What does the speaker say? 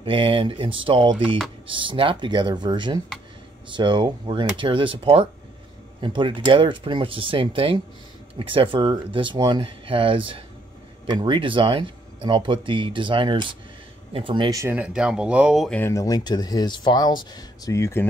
And install the snap together version. So we're going to tear this apart and put it together. It's pretty much the same thing, except for this one has been redesigned, and I'll put the designer's information down below and the link to his files so you can